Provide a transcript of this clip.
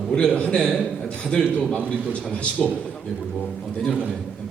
올해 한 해 다들 또 마무리 또 잘 하시고, 예, 그리고 내년 한 해.